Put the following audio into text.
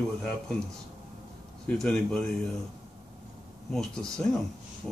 What happens. See if anybody wants to sing them.